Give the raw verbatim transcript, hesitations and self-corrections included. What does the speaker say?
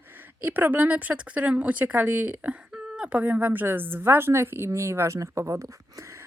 I problemy, przed którym uciekali, no powiem Wam, że z ważnych i mniej ważnych powodów.